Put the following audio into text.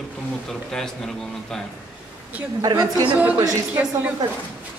Skirtumų tarp teisinio reglamentavimo. Ar Venckienė pripažįsta savo kaltę?